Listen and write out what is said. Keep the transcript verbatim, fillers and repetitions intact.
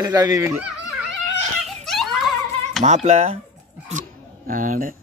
மாப்பிள்ள. அட.